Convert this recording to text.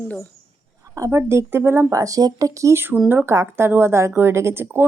আবার দেখতে পেলাম পাশে একটা কি সুন্দর কাকতাড়ুয়া দাঁড় করে রেখেছে।